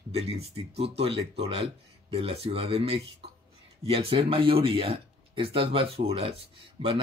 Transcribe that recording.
Del Instituto Electoral de la Ciudad de México. Y al ser mayoría, estas basuras van a